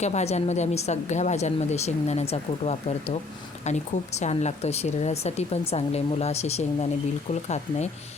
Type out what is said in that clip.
भाज्यांमध्ये आम्ही सगळ्या भाज्यांमध्ये शेंगदाण्याचा कूट वापरतो आणि खूप छान लागतो, शरीरासाठी पण चांगले. मुलं असे शेंगदाणे बिलकुल खात नाही.